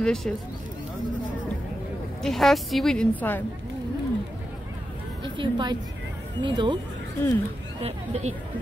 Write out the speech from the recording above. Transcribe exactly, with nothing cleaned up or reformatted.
Delicious. It has seaweed inside. Mm. If you bite middle, Mm. the, the, it,